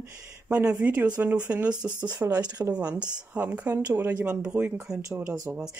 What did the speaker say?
meiner Videos, wenn du findest, dass das vielleicht Relevanz haben könnte oder jemanden beruhigen könnte oder sowas.